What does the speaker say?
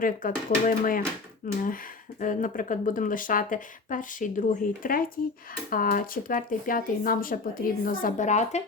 Наприклад, коли ми, наприклад, будемо лишати перший, другий, третій, а четвертий, п'ятий нам вже потрібно забирати.